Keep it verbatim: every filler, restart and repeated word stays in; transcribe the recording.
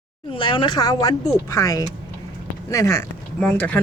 ถึงแล้วนะคะ วัดบุไผ่ นั่นฮะ มองจากถ